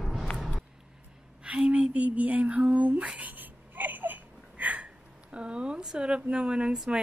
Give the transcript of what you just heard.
Hi, my baby. I'm home. Oh, ang sarap naman ng smile.